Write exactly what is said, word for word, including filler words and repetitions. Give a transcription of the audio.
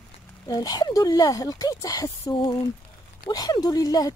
الحمد لله لقيت تحسن والحمد لله.